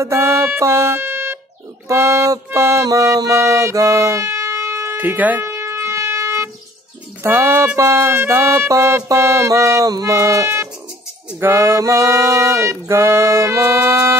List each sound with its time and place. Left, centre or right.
0.0 s music: right
0.6 s speech: right
1.9 s music: right
4.9 s speech: right
5.5 s shofar: right
7.2 s music: right